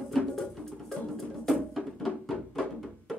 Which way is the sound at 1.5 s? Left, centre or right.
Centre.